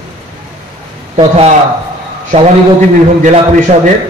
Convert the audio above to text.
তথা সভাধিপতি বীরভূম জেলা পরিষদের।